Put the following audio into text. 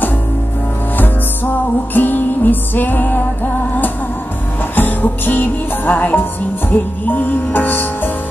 Só o que me cega, o que me faz infeliz.